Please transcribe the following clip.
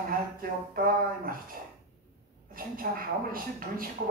게 없다 이 말이지. 칭찬 아무리 눈 씻고.